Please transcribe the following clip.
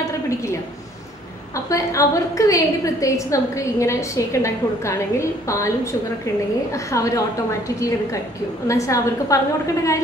അത്ര പിടിക്കില്ല. അപ്പം അവർക്ക് വേണ്ടി പ്രത്യേകിച്ച് നമുക്ക് ഇങ്ങനെ ഷേക്ക് ഉണ്ടാക്കി കൊടുക്കുകയാണെങ്കിൽ പാലും ഷുഗറൊക്കെ ഉണ്ടെങ്കിൽ അവർ ഓട്ടോമാറ്റിക്കലി അത് കഴിക്കും. എന്ന് വെച്ചാൽ അവർക്ക് പറഞ്ഞു കൊടുക്കേണ്ട കാര്യം.